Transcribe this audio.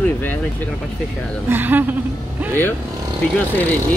No inverno a gente fica na parte fechada, mano. Viu? Pedi uma cervejinha.